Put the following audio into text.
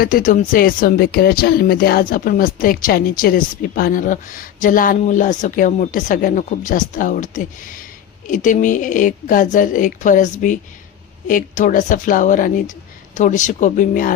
ते तुमचे एसोम बेकरी चॅनलमध्ये आज आपण मस्त एक चायनीजची रेसिपी पाहणार आहोत, जे लहान मुलं असो किंवा मोठे सगळ्यांना खूप जास्त आवडते. इथे मी एक गाजर, एक फरसबी, एक थोडासा फ्लावर आणि थोडीशी कोबी मी.